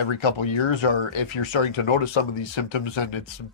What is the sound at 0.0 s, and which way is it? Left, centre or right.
Speech, left.